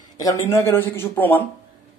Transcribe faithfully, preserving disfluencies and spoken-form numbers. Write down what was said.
এখানে নির্ণায়কে রয়েছে কিছু প্রমাণ।